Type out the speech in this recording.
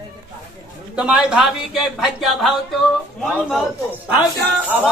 तुम्हारी भाभी के भज्जा भओ तो? भओ तो। भओ तो?